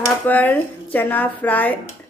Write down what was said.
यहाँ पर चना फ्राई।